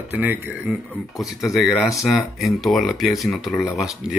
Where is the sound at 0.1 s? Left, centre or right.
Right.